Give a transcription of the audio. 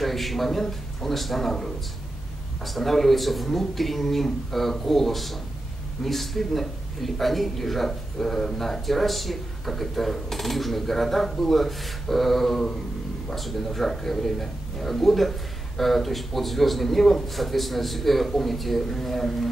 Решающий момент он останавливается. Останавливается внутренним голосом. Не стыдно, они лежат на террасе, как это в южных городах было, особенно в жаркое время года, то есть под звездным небом, соответственно, помните,